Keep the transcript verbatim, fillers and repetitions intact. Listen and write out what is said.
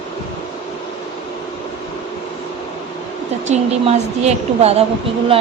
তো চিংড়ি মাছ দিয়ে একটু বাঁধাকপিগুলো।